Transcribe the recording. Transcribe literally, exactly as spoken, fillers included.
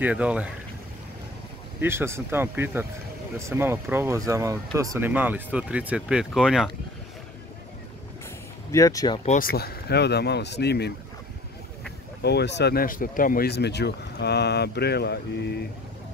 Je dole. Išao sam tamo pitat da se malo provozam, ali to su ni mali sto trideset pet konja. Dječja posla, evo da malo snimim. Ovo je sad nešto tamo između a, Brela i